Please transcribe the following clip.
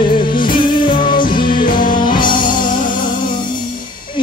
Niech żyją, żyją.